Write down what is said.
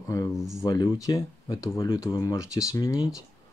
в валюте. Эту валюту вы можете сменить.